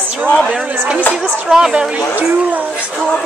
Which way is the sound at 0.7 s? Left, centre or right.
Right.